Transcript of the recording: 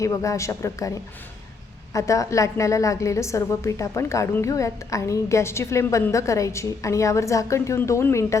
हे बघा, अशा प्रकारे आता लाटण्याला लागलेलं सर्व पीठ आपण काढून घेऊयात आणि गॅसची फ्लेम बंद करायची आणि यावर झाकण ठेवून 2 मिनटासाठी.